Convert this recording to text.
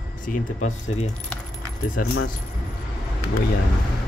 El siguiente paso sería desarmar. Voy a